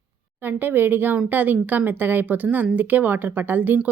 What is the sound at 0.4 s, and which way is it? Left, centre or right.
Speech, right.